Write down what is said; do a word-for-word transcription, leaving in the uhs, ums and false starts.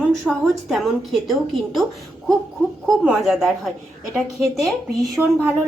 সহজ তেমন খেতেও কিন্তু খুব খুব খুব মজাদার হয়। এটা খেতে ভীষণ ভালো।